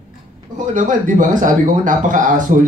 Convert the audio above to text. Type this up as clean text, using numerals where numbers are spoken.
Oo naman, di ba? Sabi ko, napaka-asshole.